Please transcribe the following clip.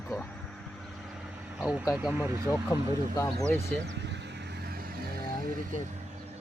આવું કાંઈક અમારું જોખમ ભર્યું કામ હોય છે ને આવી રીતે.